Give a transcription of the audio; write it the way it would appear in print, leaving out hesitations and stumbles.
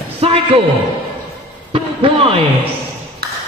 Psycho. 2 points.